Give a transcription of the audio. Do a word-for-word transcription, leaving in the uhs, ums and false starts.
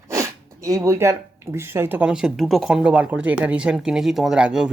এই বইটার বিশ্ব সাহিত্য কমিক্সের দুটো খণ্ড বার করেছে। এটা রিসেন্ট কিনেছি, তোমাদের আগেও।